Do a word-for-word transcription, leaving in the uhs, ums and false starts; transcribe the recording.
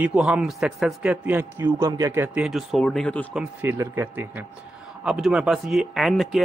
को हम सक्सेस कहते हैं, क्यू को हम क्या कहते हैं, जो सोल्ड नहीं होता उसको हम फेलियर कहते हैं। अब जो हमारे पास ये एन के।